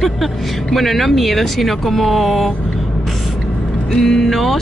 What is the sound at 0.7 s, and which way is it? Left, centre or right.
Speech, centre.